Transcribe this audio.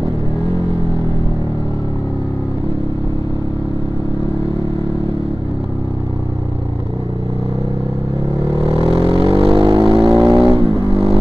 (no speech)